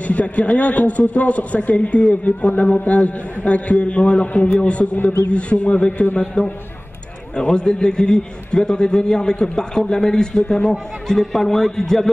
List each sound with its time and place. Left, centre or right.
0.0 s a man's voice: left; by 12.1 s centre